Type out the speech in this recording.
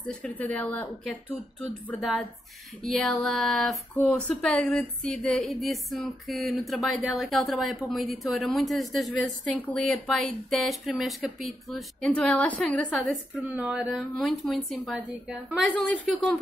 Da escrita dela, o que é tudo, tudo verdade. E ela ficou super agradecida e disse-me que no trabalho dela, que ela trabalha para uma editora, muitas das vezes tem que ler para aí 10 primeiros capítulos. Então ela achou engraçado esse pormenor, muito, muito simpática. Mais um livro que eu comprei.